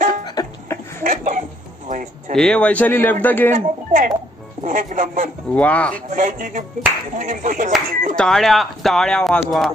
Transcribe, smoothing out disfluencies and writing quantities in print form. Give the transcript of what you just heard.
A Vaishali left the game. एक number. वा, टाळ्या टाळ्या वाजवा.